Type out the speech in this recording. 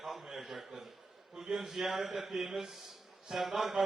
Kalmayacaktır. Bugün ziyaret ettiğimiz Serdar.